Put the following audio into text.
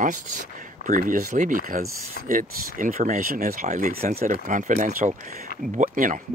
Previously, because its information is highly sensitive, confidential, what, you know,